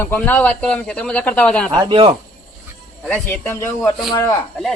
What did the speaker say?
કોમ ના હોય વાત કરો, અમે ખેતરમાં રખડતા હતા. હા, બેહો. એટલે શેતમ જવું ઓટો મારવા. એટલે.